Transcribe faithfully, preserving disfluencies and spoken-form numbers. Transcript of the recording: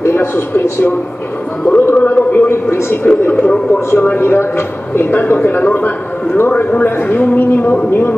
De la suspensión. Por otro lado, viola el principio de proporcionalidad, en tanto que la norma no regula ni un mínimo ni un